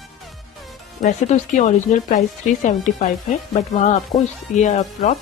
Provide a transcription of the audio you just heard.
वैसे तो इसकी ओरिजिनल प्राइस 375 है, बट वहाँ आपको ये अप्रॉक्स।